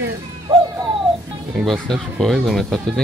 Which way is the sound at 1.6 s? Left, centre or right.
Centre.